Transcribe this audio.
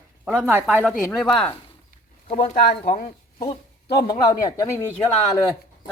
พอเราจำหน่ายไปเราจะเห็นเลยว่า กระบวนการของ ส้มของเราเนี่ยจะไม่มีเชื้อราเลย